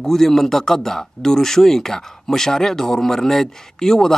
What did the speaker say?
Guud ee mandaqada, doorashooyinka, mashaariicda horumarineed iyo wada.